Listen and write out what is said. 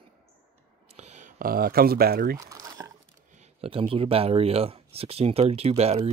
Comes a battery. So it comes with a battery, a 1632 battery.